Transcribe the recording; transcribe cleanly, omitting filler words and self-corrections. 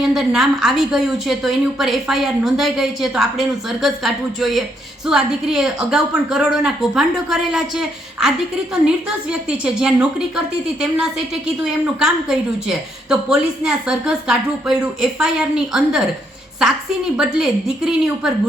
અંદર નામ આવી ગયું છે તો એની ઉપર એફઆઈઆર નોંધાઈ ગઈ છે, તો આપણે એનું સરઘસ કાઢવું જોઈએ. શું આ દીકરીએ અગાઉ પણ કરોડોના કૌભાંડો કરેલા છે? આ દીકરી તો નિર્દોષ વ્યક્તિ છે. જ્યાં નોકરી કરતી હતી તેમના શેઠે કીધું એમનું કામ કર્યું છે, તો પોલીસને આ સરઘસ કાઢવું પડ્યું. એફઆઈઆરની અંદર સાક્ષીની બદલે દીકરીની ઉપર.